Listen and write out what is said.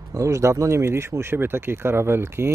No już dawno nie mieliśmy u siebie takiej karawelki.